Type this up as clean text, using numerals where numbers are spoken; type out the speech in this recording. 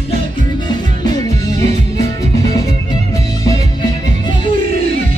Que me.